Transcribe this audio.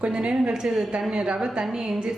கொஞ்சம் நேரம் கழிச்சு அது தண்ணி ரவை தண்ணி எஞ்சி.